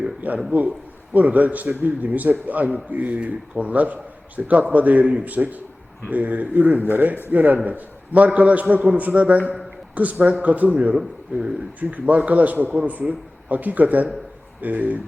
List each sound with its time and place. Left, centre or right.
0.2 s a sound: right
1.1 s a man's voice: right
10.9 s speech: centre
11.8 s a man's voice: right